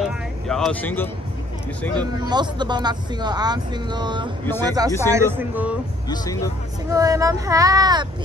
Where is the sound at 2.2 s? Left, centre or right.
Centre.